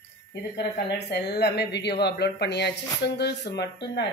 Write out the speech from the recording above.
இருக்கிற கலர்ஸ் எல்லாமே வீடியோவாக அப்லோட் பண்ணியாச்சு. சிங்கிள்ஸ் மட்டும்தான்.